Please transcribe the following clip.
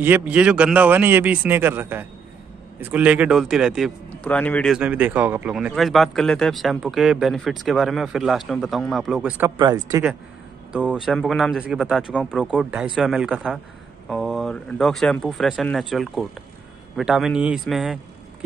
ये जो गंदा हुआ है ना, ये भी इसने कर रखा है, इसको लेके डोलती रहती है। पुरानी वीडियोस में भी देखा होगा आप लोगों ने। तो गाइस बात कर लेते हैं शैम्पू के बेनिफिट्स के बारे में, और फिर लास्ट में बताऊंगा मैं आप लोगों को इसका प्राइस, ठीक है। तो शैम्पू का नाम जैसे कि बता चुका हूँ, प्रोकोट 250 ml का था, और dog shampoo fresh and natural coat, vitamin E इसमें है।